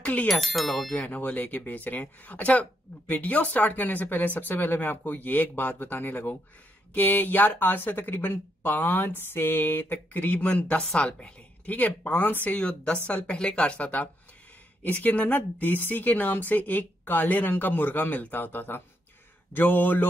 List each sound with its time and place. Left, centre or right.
0.0 s speech: left
0.6 s speech: centre
1.0 s speech: left
10.4 s speech: left